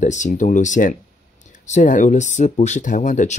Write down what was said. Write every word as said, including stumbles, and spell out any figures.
的行动路线。虽然俄罗斯不是台湾的。